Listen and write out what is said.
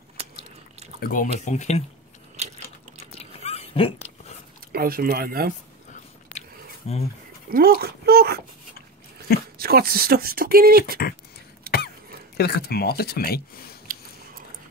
A gourmet pumpkin. Have some right now. Look, look. It's got the stuff stuck in it. They look like a tomato to me.